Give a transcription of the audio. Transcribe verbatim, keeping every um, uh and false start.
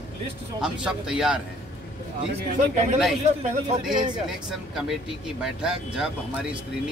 हम सब तैयार हैं। नहीं, प्रदेश इलेक्शन कमेटी की बैठक जब हमारी स्क्रीनिंग।